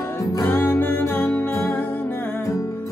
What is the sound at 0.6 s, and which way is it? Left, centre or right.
Music, left.